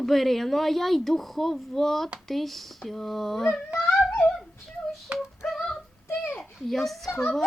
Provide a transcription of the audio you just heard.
Бери, ну а я йду ховатися. Ненавиджу шукати. Я сховаю.